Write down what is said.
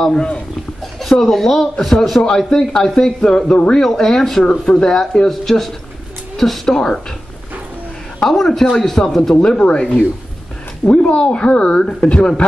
So I think the real answer for that is just to start. I want to tell you something to liberate you. We've all heard and to empower.